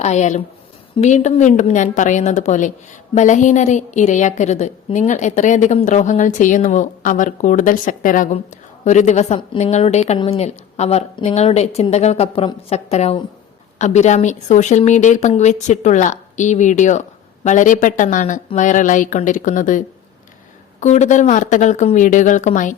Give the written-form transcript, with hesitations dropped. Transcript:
ആയാലും. വീണ്ടും വീണ്ടും ഞാൻ പറയുന്നത് പോലെ ബലഹീനരെ ഇരയാക്കരുത്. നിങ്ങൾ എത്രയധികം ദ്രോഹങ്ങൾ ചെയ്യുന്നുവോ അവർ കൂടുതൽ ശക്തരാകും. ഒരു ദിവസം നിങ്ങളുടെ കൺമുന്നിൽ അവർ നിങ്ങളുടെ ചിന്തകൾക്കപ്പുറം ശക്തരാവും. അഭിരാമി സോഷ്യൽ മീഡിയയിൽ പങ്കുവച്ചിട്ടുള്ള ഈ വീഡിയോ വളരെ പെട്ടെന്നാണ് വൈറലായിക്കൊണ്ടിരിക്കുന്നത്. കൂടുതൽ വാർത്തകൾക്കും വീഡിയോകൾക്കുമായി.